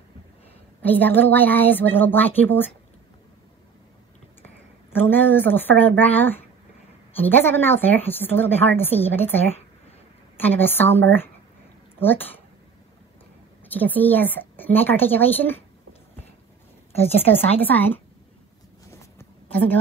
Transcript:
But he's got little white eyes with little black pupils. Little nose, little furrowed brow. And he does have a mouth there. It's just a little bit hard to see, but it's there. Kind of a somber look. But you can see his neck articulation. It just goes side to side. Doesn't go